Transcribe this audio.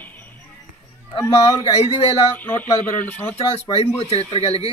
మామూలుగా 5142 సంవత్సరాల స్వయంభూ చరిత్ర కలిగి.